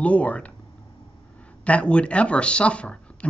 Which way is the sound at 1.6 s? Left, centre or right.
Left.